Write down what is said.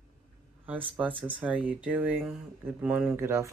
Hi Spartans, how are you doing? Good morning, good afternoon.